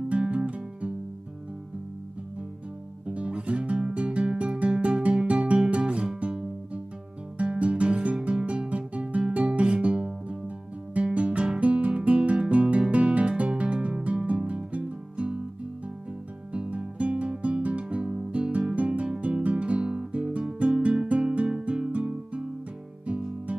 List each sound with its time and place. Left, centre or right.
0.1 s music: right
3.1 s music: right
5.6 s guitar: right
6.1 s music: right
7.3 s guitar: right
9.3 s music: right
11.0 s guitar: right
14.2 s music: right
16.5 s guitar: right
20.5 s music: right